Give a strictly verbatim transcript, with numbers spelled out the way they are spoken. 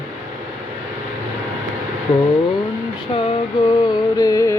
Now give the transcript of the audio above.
কোন সাগরে।